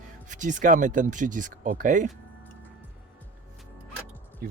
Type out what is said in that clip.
Wciskamy ten przycisk OK. I